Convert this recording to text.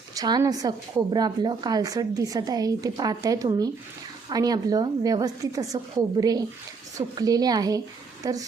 छान असं खोबरं आपलं कालसट दिसत आहे, इथे पाहताय तुम्ही. आणि आपलं व्यवस्थित असं खोबरे सुकलेले आहे. तर.